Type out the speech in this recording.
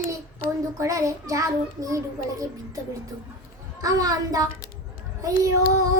ಅಲ್ಲಿ ಅವಂದು ಕೊಡಲೆ ಜಾರು ನೀರು ಒಳಗೆ ಬಿದ್ದು ಬಿಡ್ತು. ಅವ ಅಂದ, ಅಯ್ಯೋ.